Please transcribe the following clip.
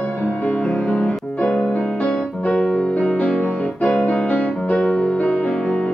(no speech)